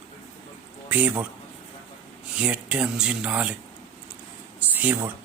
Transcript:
B board 854, C board.